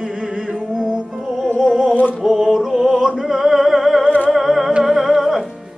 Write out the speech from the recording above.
지우고 도려내.